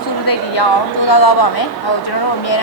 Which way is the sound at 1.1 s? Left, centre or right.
Left.